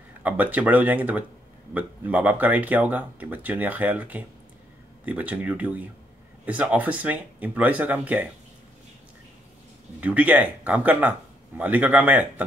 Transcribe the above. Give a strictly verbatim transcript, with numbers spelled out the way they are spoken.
अब बच्चे बड़े हो जाएंगे तो माँ बाप का राइट क्या होगा कि बच्चे उनका ख्याल रखें, तो ये बच्चों की ड्यूटी होगी। इस तरह ऑफिस में एम्प्लॉयज़ का काम क्या है? ड्यूटी क्या है? काम करना। मालिक का काम है।